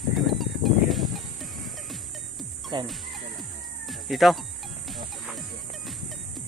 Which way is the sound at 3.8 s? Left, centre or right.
Centre.